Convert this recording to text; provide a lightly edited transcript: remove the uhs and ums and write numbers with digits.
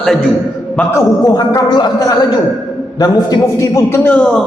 Laju. Maka hukum hakam juga akan sangat laju. Dan mufti-mufti pun kena.